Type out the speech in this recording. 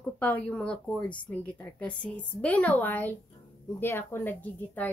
Ko pa yung mga chords ng guitar kasi it's been a while hindi ako naggi-guitar.